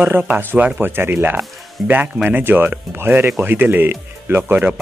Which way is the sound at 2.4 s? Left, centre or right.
Right.